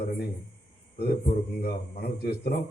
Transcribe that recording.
అని హృదయపూర్వకంగా మనం చేస్తున్నాం.